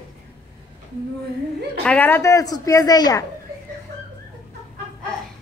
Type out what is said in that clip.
Agárrate de sus pies de ella.